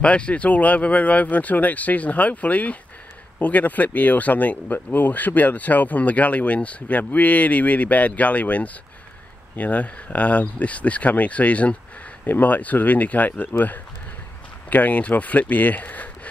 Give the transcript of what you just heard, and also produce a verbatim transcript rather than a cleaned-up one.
Basically, it's all over, over, over until next season. Hopefully, we'll get a flip year or something, but we should be able to tell from the gully winds. If you have really, really bad gully winds, you know, um, this, this coming season, it might sort of indicate that we're going into a flip year.